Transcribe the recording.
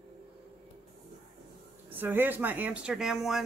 So here's my Amsterdam one.